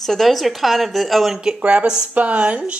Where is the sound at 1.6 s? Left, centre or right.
Right.